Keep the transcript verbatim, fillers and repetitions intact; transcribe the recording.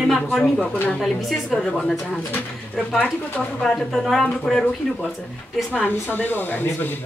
कर्मी भएको नाताले विशेष गरेर भन्न चाहन्छु र पार्टीको तर्फबाट त नराम्रो कुरा रोकिनुपर्छ, त्यसमा हामी सदैव अगाडि छौँ।